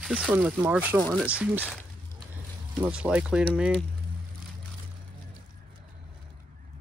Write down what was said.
This one with Marshall on it seems most likely to me.